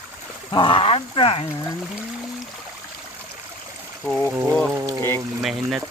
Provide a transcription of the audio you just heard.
ओहो, मेहनत।